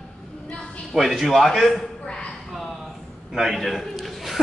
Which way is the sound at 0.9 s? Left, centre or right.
Centre.